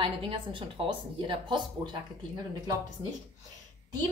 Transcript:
Meine Dinger sind schon draußen hier. Der Postbote hat geklingelt und ihr glaubt es nicht. Die